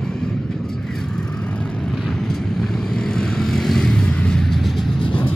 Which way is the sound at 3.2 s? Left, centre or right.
Centre.